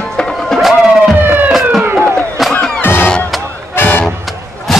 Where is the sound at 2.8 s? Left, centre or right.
Left.